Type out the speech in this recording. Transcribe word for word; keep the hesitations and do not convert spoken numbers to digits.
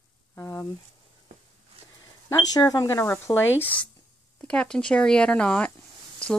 Um, not sure if I'm gonna replace the Captain Chariot or not. It's a little